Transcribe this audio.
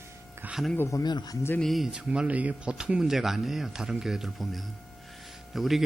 하는 거 보면 완전히 정말로 이게 보통 문제가 아니에요. 다른 교회들 보면. 우리